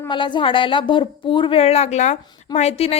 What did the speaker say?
मला झाडायला भरपूर वेळ लागला, माहिती नाही.